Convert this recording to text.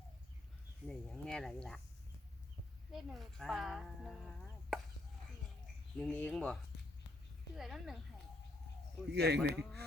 นี่หยังแน่ล่ะอีหละ ได้หนึ่งปลาหนึ่ง หนึ่งเองบ่ เพื่อแล้วหนึ่งไห่ เองเลย